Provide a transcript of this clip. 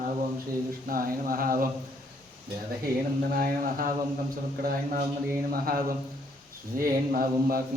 ஓம் ஸ்ரீகிருஷ்ணாய நமஹ. ஓம் தேவகீநந்தனாய நமஹ. ஓம் கம்சமர்க்கடாய நமஹ. ஓம் மதியை நமஹ. ஓம் ஸ்ரீயே நமஹ. ஓம்.